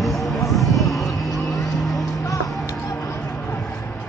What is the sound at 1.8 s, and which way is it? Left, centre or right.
Music, centre.